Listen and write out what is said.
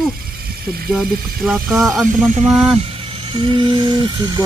Terjadi kecelakaan teman-teman. Wih, si